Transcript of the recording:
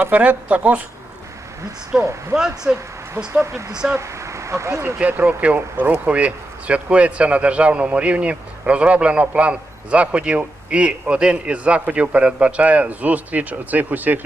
Наперед також. Від 120 до 150 активних. 25 років рухові святкується на державному рівні. Розроблено план заходів, і один із заходів передбачає зустріч цих усіх.